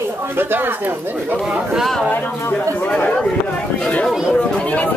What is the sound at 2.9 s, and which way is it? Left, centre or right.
Speech, centre.